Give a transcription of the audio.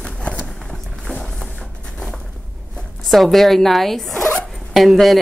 So very nice. And then